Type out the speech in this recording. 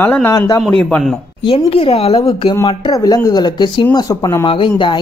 நான் தான் முடிவு பண்ணணும் என்கிற அளவுக்கு மற்ற விலங்குகளுக்கு சிம்ம சொப்பனமாக இந்த